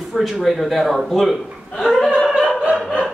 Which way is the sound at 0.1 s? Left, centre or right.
Centre.